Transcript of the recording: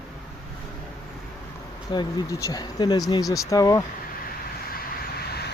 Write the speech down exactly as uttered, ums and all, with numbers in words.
Tak jak widzicie, tyle z niej zostało.